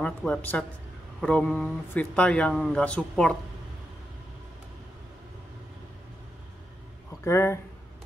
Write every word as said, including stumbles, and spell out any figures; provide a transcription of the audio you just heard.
Website ROM Vita yang nggak support. Oke.